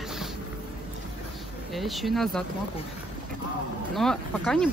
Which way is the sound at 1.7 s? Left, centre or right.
Centre.